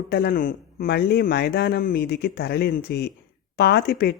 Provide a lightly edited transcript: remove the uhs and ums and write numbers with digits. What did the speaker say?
గుట్టలను మళ్లీ మైదానం మీదికి తరలించి పాతిపెట్టి.